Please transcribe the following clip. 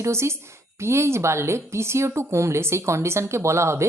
Acidosis. PH বাড়লে PCO2 কমলে সেই কন্ডিশনকে বলা হবে।